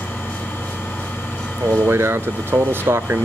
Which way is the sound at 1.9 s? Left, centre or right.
Right.